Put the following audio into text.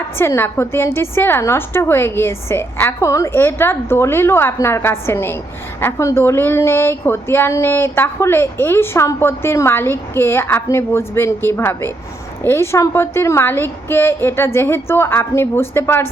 পাচ্ছেন না, খতিয়ানটি সেরা নষ্ট হয়ে গিয়েছে। এখন এটা দলিলও আপনার কাছে নেই। এখন দলিল নেই, খতিয়ান নেই, তাহলে এই সম্পত্তির মালিককে আপনি বুঝবেন কিভাবে? এই সম্পত্তির মালিককে এটা যেহেতু আপনি বুঝতে পারছেন।